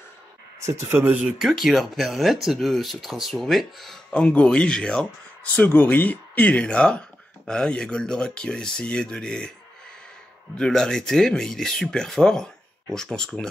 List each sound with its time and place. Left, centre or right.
0.6 s speech: right
1.0 s speech: centre
1.6 s speech: centre
4.1 s speech: centre
5.6 s speech: left
10.6 s speech: centre